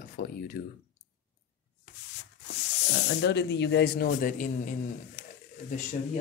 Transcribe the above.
Of what you do. Undoubtedly, you guys know that in the Sharia.